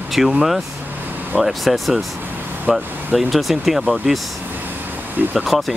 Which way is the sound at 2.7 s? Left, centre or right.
Centre.